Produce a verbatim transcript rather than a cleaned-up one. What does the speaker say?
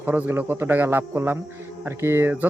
খরচ গেল, কত টাকা লাভ করলাম আর কি।